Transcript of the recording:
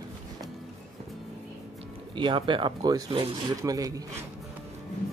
यहाँ पे आपको इसमें एक जिप मिलेगी।